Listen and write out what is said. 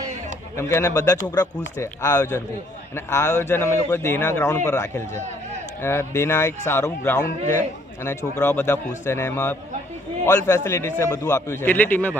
કેમ કે એને બધા છોકરા ખુશ છે આ આયોજનથી. અને આ આયોજન અમે લોકોએ દેના ગ્રાઉન્ડ પર રાખેલ છે. દેના એક સારું ગ્રાઉન્ડ છે અને છોકરાઓ બધા ખુશ છે અને એમાં ઓલ ફેસિલિટીઝ છે, બધું આપ્યું છે. કેટલી ટીમે?